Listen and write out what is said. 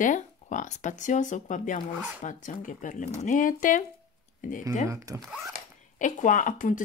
Qua spazioso, qua abbiamo lo spazio anche per le monete, vedete? Esatto. E qua appunto.